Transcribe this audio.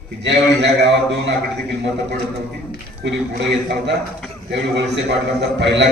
की ज्यावेळी ह्या गावात दोन आकडे देखील मतं पडत नव्हती, कोणी पुढे येत नव्हता, त्यावेळी वळसे पाटलांचा पहिला.